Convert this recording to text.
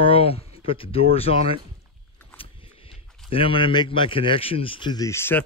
Put the doors on it. Then I'm going to make my connections to the septic.